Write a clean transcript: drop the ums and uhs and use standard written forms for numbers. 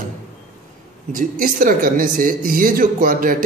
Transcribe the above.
जी। इस तरह करने से ये जो क्वाड्रेटिक।